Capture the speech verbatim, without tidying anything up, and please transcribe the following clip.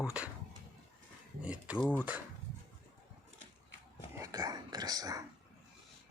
Тут. І тут. Яка краса.